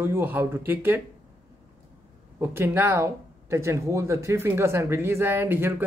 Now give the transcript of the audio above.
You how to take it. Okay, now touch and hold the three fingers and release, and here you